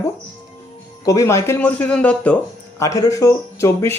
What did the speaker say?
কবি মাইকেল মধুসূদন দত্ত 1824।